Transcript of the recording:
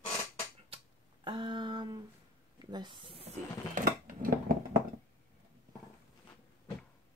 Let's see.